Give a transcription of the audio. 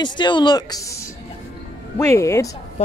It still looks weird,